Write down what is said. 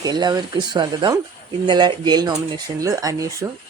എല്ലാവർക്കും സ്വാഗതം. ഇന്നലെ ജയിൽ നോമിനേഷനിൽ അനീഷും